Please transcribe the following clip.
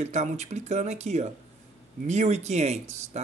Ele está multiplicando aqui, ó, 1.500, tá?